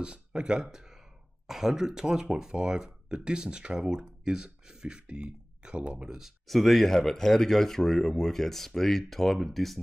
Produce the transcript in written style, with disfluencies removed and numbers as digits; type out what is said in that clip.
Okay, 100 times 0.5, the distance travelled is 50 kilometres. So there you have it, how to go through and work out speed, time and distance.